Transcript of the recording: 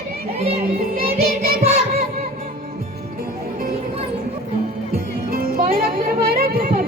Elimizde bir de kan. Bayrakları bayrak yapan.